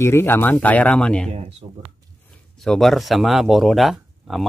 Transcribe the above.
Kiri aman, tayar aman ya. Ya, sober. Sober sama boroda aman.